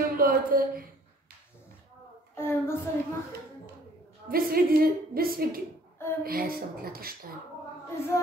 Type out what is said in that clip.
Leute. Was soll ich machen? Bis wir. Hä, ist ein glatter Stein.